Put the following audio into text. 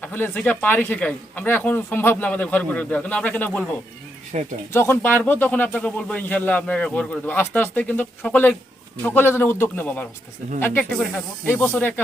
আসলে যেটা পারি সেটাই। আমরা এখন সম্ভব না আমাদের ঘর করে দেওয়া, কিন্তু আমরা কেন বলবো? সেটাই। যখন পারবো তখন আপনাকে বলবো ইনশাল্লাহ আপনাকে ঘর করে দেবো। আস্তে আস্তে কিন্তু সকলে সকলে যেন উদ্যোগ নেবো আমার আস্তে আস্তে একটা একটা করে সারবো। এই বছরে একটা।